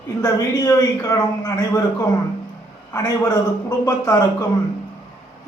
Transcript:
இந்த வீடியோவை காணும் அனைவருக்கும், அனைவரது குடும்பத்தாருக்கும்.